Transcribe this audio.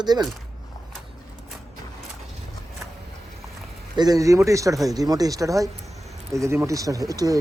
দেবেন। এই যে রিমোটে স্টার্ট হয়, রিমোটে স্টার্ট হয়, এই যে রিমোট স্টার্ট হয়। একটু।